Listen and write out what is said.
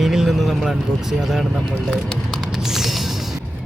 നിന്ന് നമ്മൾ അൺബോക്സ് ചെയ്യും. അതാണ് നമ്മളുടെ.